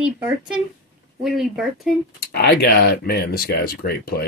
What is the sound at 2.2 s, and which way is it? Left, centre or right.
Speech, left.